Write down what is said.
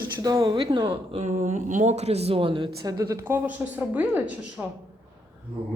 Чудово видно мокрі зони. Це додатково щось робили чи що? Ну,